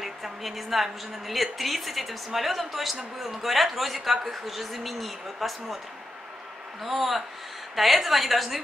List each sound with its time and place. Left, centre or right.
0.0 s a woman's voice: centre
6.8 s a woman's voice: centre